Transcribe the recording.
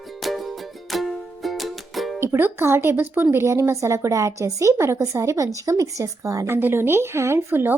ఇప్పుడు 1/4 table spoon biryani masala కూడా add చేసి మరొకసారి మంచిగా మిక్స్ చేసుకోవాలి. అందులోనే hand full of